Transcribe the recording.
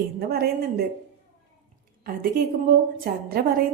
എന്ന് പറയുന്നുണ്ട്. അത് കേൾക്കുമ്പോൾ ചന്ദ്ര പറയുന്നുണ്ട്.